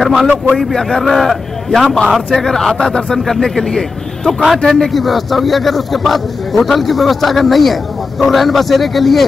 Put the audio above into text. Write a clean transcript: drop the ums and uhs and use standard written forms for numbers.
अगर मान लो कोई भी अगर यहाँ बाहर से अगर आता दर्शन करने के लिए तो कहाँ ठहरने की व्यवस्था हुई? अगर उसके पास होटल की व्यवस्था अगर नहीं है तो रैन बसेरे के लिए।